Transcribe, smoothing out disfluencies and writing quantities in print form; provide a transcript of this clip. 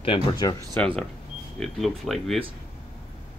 Temperature sensor. It looks like this.